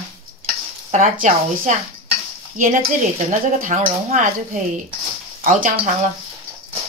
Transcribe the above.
把它搅一下，腌在这里，等到这个糖融化了就可以熬姜糖了。